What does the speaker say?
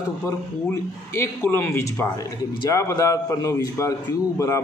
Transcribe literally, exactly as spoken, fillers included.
ઉપર કુલ એક કુલમ વીજભાર, એટલે કે બીજા પદાર્થ પરનો વીજભાર ક્યુ બરાબર.